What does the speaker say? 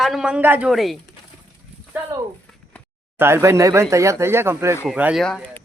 આનું મંગા જોડે. ચલો. સાહિલભાઈ નહીં ભાઈ, તૈયાર થઈ ગયા કમ્પ્લીટ કુકડા જેવા.